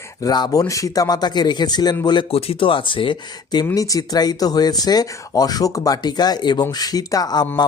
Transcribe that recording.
রাবণ সীতামাতাকে রেখেছিলেন বলে কথিত আছে, তেমনি চিত্রায়িত হয়েছে অশোক বাটিকা এবং সীতা আম্মা।